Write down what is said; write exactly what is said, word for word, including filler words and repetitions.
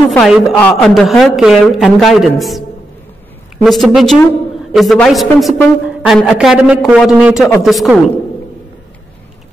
To five are under her care and guidance. Mister Biju is the Vice Principal and Academic Coordinator of the school.